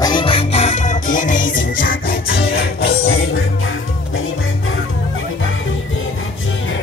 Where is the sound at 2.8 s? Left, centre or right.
Left.